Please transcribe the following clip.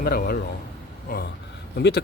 카메라 완로. 밑에.